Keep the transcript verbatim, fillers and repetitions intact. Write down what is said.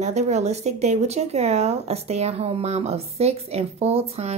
Another realistic day with your girl, a stay-at-home mom of six and full-time.